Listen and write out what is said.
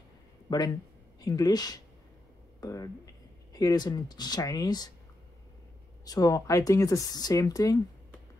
but in English, but here is in Chinese. So I think it's the same thing.